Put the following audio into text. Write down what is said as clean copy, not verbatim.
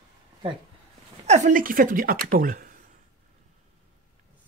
Kijk, even een likje vet op die accupolen.